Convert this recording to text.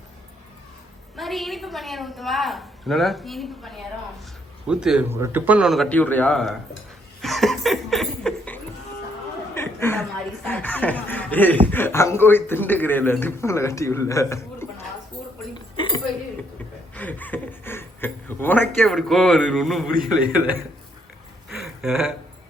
மாதிரி இனிப்பு பணியாரம் ஊத்துவா? என்னடா? இனிப்பு பணியாரம். ஊத்து. ஒரு டிப்பன் ஒன்று கட்டி விட்றியா? மாதிரி சத்தியமா. ஏய், அங்க போய் திண்டுக்கிறேன், டிப்பன்ல கட்டி விடல. சூடு பண்ணவா? சூடு பண்ணி போய். உனக்கே அப்படி கோவம் வருது, ஒன்றும் புரியலையே.